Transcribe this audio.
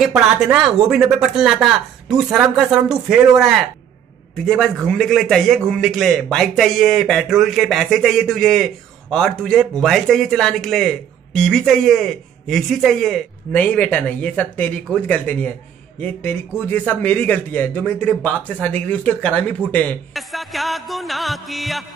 पढ़ाते ना वो भी 90% लाता। तू शर्म कर शर्म, तू फेल हो रहा है। तुझे बस घूमने के लिए चाहिए, घूमने के लिए बाइक चाहिए, पेट्रोल के पैसे चाहिए तुझे, और तुझे मोबाइल चाहिए चलाने के लिए, टीवी चाहिए, एसी चाहिए। नहीं बेटा नहीं, ये सब तेरी कुछ गलती नहीं है, ये तेरी कुछ, ये सब मेरी गलती है जो मैं तेरे बाप से शादी करी, उसके करम ही फूटे हैं। ऐसा क्या गुनाह किया।